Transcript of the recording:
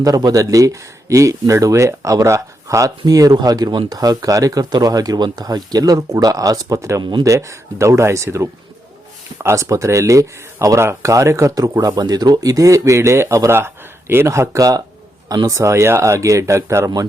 ಸಂದರ್ಭದಲ್ಲಿ ಈ ನಡುವೆ ಅವರ ಆತ್ಮೀಯರು ಆಗಿರುವಂತಹ, ಕಾರ್ಯಕರ್ತರು ಆಗಿರುವಂತಹ ಎಲ್ಲರೂ ಕೂಡ ಆಸ್ಪತ್ರೆಯ ಮುಂದೆ ದೌಡಾಯಿಸಿದರು. ಆಸ್ಪತ್ರೆಯಲ್ಲಿ ಅವರ ಕಾರ್ಯಕರ್ತರು ಕೂಡ ಬಂದಿದ್ರು. ಇದೇ ವೇಳೆ ಅವರ ಏನು ಅಕ್ಕ ಅನಸೂಯ ಹಾಗೆ ಡಾಕ್ಟರ್.